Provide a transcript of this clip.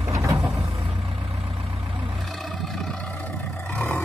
(no speech)